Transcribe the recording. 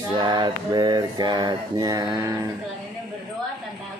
Berkatnya. Tuhan ini berdoa Tanta.